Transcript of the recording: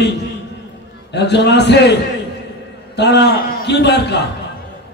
একজন আছে, তারা কি মার্কা?